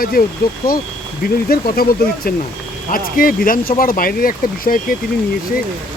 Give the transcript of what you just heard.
যে অধ্যক্ষ বিরোধীদের কথা বলতে দিচ্ছেন না, আজকে বিধানসভার বাইরের একটা বিষয়কে তিনি নিয়ে এসে।